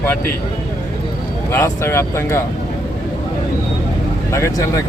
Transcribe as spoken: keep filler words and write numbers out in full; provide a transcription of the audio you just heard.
Party రాష్ట్ర వ్యాప్తంగా లగచర్ల.